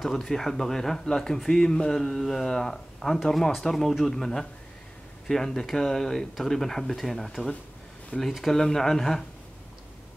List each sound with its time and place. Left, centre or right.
0.0 s speech: centre
8.5 s speech: centre